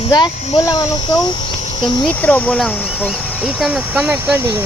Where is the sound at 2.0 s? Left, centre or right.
Centre.